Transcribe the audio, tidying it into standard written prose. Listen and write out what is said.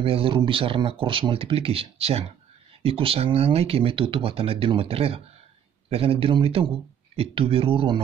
Me carubi sara na cross multiplication. Sega. Iko sa gaga i ke me tautauvata na denominator, raica. Raica na denominator qo, e tu vei ruarua na